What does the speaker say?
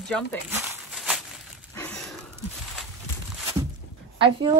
Jumping. I feel